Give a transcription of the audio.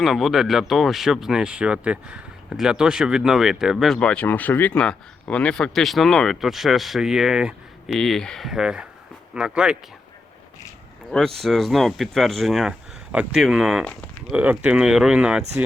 Буде для того, щоб знищувати, для того, щоб відновити. Ми ж бачимо, що вікна, вони фактично нові. Тут ще ж є і наклейки. Ось знову підтвердження активної руйнації.